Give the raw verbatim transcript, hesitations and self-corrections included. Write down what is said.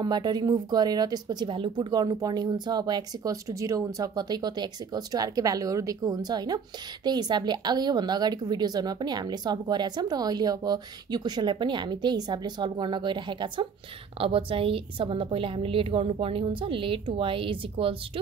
बाट रिमुभ गरेर त्यसपछि भ्यालु पुट गर्नुपर्ने हुन्छ। अब x equals to zero हुन्छ, कतै कतै x equals to अर्कै भ्यालुहरू दिएको हुन्छ, होइन? त्यही हिसाबले योभन्दा अगाडिको भिडियोजहरूमा पनि हामीले सल्भ गरेका छौँ र अहिले अब यो क्वेसनलाई पनि हामी त्यही हिसाबले सल्भ गर्न गइरहेका छौँ। अब चाहिँ सबभन्दा पहिला हामीले लेट गर्नुपर्ने हुन्छ। Let y is equals to।